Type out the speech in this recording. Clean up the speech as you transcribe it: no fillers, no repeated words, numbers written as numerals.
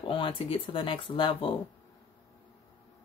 On to get to the next level.